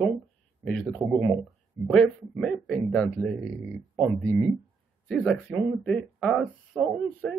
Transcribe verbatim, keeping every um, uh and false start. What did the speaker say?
Mais j'étais trop gourmand. Bref, mais pendant les pandémies, ces actions étaient à cent cinquante.